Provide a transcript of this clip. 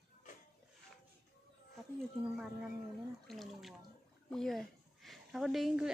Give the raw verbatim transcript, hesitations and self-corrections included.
Tapi yo jeneng parinan ngene lah senenge wong. Iya. Aku dhewe golek.